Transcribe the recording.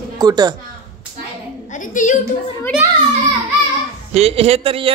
कुठं? अरे ते युट्यूबवर. हे तर.